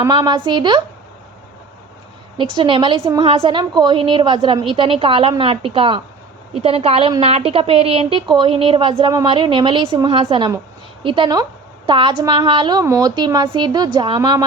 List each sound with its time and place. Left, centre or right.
0.0 s a woman's voice: centre
2.4 s a woman's voice: right